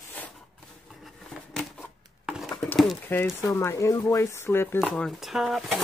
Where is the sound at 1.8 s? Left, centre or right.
Centre.